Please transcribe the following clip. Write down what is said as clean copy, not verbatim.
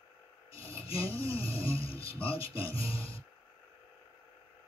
Yes, much better.